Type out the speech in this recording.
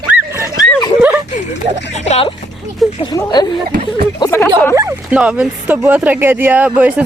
Ósma klasa. No, więc to była tragedia, bo ja się